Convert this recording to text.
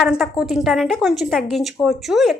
కారం తక్కువ తింటానంటే కొంచెం తగ్గించుకోవచ్చు.